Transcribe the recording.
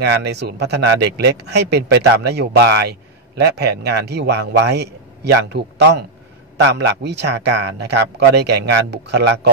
งานในศูนย์พัฒนาเด็กเล็กให้เป็นไปตามนโยบายและแผนงานที่วางไว้อย่างถูกต้องตามหลักวิชาการนะครับก็ได้แก่งานบุคลาก